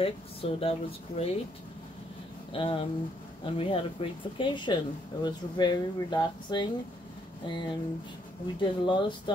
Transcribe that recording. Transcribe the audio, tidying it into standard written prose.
So that was great. And we had a great vacation. It was very relaxing, and we did a lot of stuff.